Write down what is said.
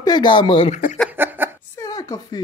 Pegar, mano. Será que eu fiz?